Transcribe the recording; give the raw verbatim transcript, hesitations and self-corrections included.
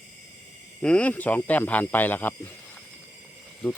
อืมสองแต้มผ่านไปแล้วครับ ดู